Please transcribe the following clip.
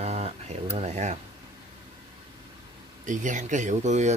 Hiệu nó này ha, y gan cái hiệu tôi.